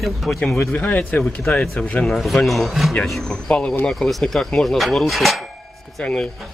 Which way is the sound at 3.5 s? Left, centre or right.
Centre.